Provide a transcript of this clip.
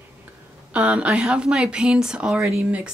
I have my paints already mixed.